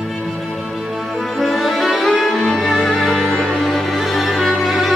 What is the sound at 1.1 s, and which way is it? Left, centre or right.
Music, centre.